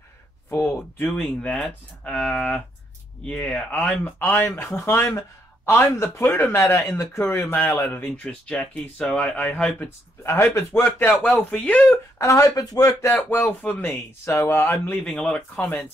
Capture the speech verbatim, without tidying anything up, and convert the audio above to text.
For doing that. Uh, yeah, I'm, I'm, I'm, I'm the Pluto matter in the Courier Mail out of interest, Jackie. So I, I hope it's, I hope it's worked out well for you, and I hope it's worked out well for me. So uh, I'm leaving a lot of comments.